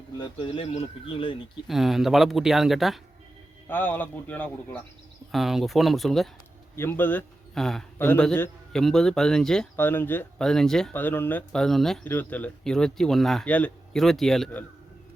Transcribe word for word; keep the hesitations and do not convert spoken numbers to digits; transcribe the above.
இல்லை, இப்போ இதுலேயே மூணு புக்கிங்கில் நிற்கி. ஆ, இந்த வளர்ப்பு குட்டி யாருன்னு கேட்டால்? ஆ, வளை பூட்டி வேணா கொடுக்கலாம். உங்கள் ஃபோன் நம்பர் சொல்லுங்கள். எண்பது. ஆ, எண்பது எண்பது பதினஞ்சு. பதினஞ்சு. பதினஞ்சு. பதினொன்று. பதினொன்று. இருபத்தேழு. இருபத்தி ஒன்றா? ஏழு. இருபத்தி ஏழு. ஏழு.